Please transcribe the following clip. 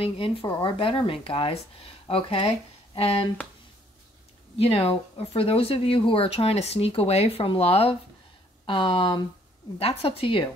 In for our betterment, guys. Okay? And, you know, for those of you who are trying to sneak away from love, that's up to you.